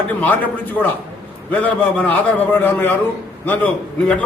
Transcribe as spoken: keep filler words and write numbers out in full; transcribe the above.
మారినప్పటి నుంచి కూడా వేదాల మన ఆధార బాబు గారు నన్ను నువ్వు ఎట్లా.